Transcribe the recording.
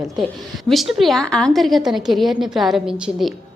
వెళ్తే విష్ణుప్రియ యాంకర్గా తన కెరియర్ని ప్రారంభించింది.